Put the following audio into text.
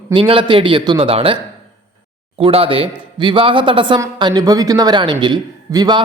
നിങ്ങളെ തേടിയെത്തുന്നതാണ്. കൂടാതെ വിവാഹ തടസ്സം അനുഭവിക്കുന്നവരാണെങ്കിൽ വിവാഹ